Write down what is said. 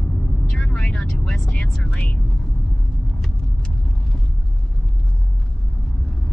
Turn right onto West Dancer Lane.